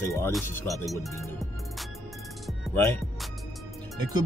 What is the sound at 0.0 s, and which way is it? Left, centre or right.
Speech, centre.